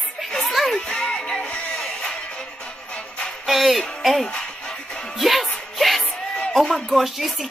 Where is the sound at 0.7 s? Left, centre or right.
Centre.